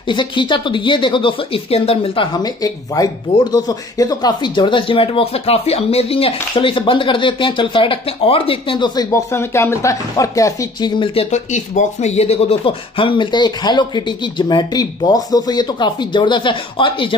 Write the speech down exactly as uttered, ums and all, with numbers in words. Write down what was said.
इसे खींचा तो ये देखो दोस्तों, इसके अंदर मिलता है हमें एक व्हाइट बोर्ड। दोस्तों ये तो काफी जबरदस्त ज्योमेट्री बॉक्स है, काफी अमेजिंग है। चलो इसे बंद कर देते हैं, चलो साइड रखते हैं और देखते हैं दोस्तों इस बॉक्स में हमें क्या मिलता है और कैसी चीज मिलती है। तो इस बॉक्स में ये देखो दोस्तों, हमें मिलता है एक हेलो किटी की ज्योमेट्री बॉक्स। दोस्तों ये तो काफी जबरदस्त है और इस।